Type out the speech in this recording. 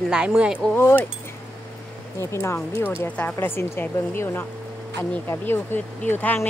หลายเมื่อย โอ้ย นี่พี่น้องวิว เดี๋ยวสาวกาฬสินธุ์สิให้เบิ่งวิวเนาะ อันนี้ก็วิวคือวิวทางใ